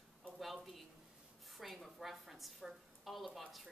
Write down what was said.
A well-being frame of reference for all of Oxford.